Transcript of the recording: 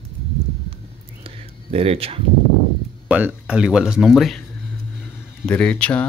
Derecha. Al igual es nombre. Derecha.